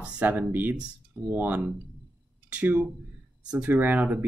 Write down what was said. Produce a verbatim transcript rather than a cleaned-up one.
Seven beads. One, two. Since we ran out of